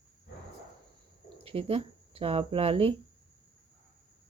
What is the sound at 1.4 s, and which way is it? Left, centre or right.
Speech, right.